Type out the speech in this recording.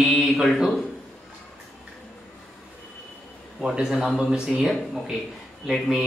Equal to, what is the number missing here? Okay, let me